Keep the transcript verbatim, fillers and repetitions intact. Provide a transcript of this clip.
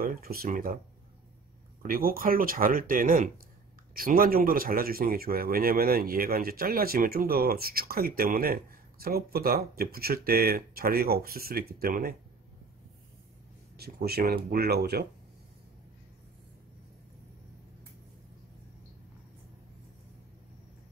좋습니다. 그리고 칼로 자를 때는 중간 정도로 잘라주시는 게 좋아요. 왜냐면은 얘가 이제 잘라지면 좀 더 수축하기 때문에 생각보다 이제 붙일 때 자리가 없을 수도 있기 때문에, 지금 보시면 물 나오죠?